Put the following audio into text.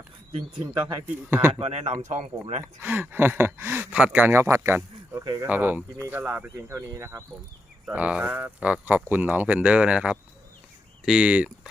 จริง ๆ ต้องให้พี่อาร์ตมาแนะนำช่องผมนะ ผัดกันครับผัดกัน โอเคก็ ครับผม สำหรับคลิปนี้ก็ลาไปเพียงเท่านี้นะครับผม สวัสดีครับ ก็ขอบคุณน้องเฟนเดอร์นะครับ ที่